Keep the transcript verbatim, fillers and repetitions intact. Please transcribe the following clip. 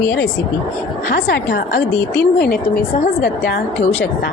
Recipe. हा साठा अगदी तीन महिने तुम्ही सहजगत्या ठेवू शकता.